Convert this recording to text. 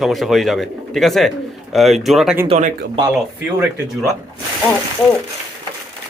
সমস্যা হয়ে যাবে, ঠিক আছে? জোড়াটা কিন্তু অনেক ভালো, পিওর একটা জোড়া। ও ও।